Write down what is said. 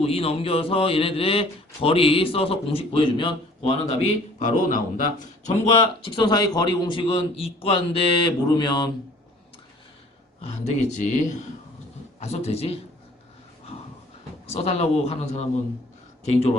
2 넘겨서 얘네들의 거리 써서 공식 구해주면 구하는 답이 바로 나온다. 점과 직선 사이 거리 공식은 이과인데 모르면 안 되겠지. 안 써도 되지? 써달라고 하는 사람은 개인적으로.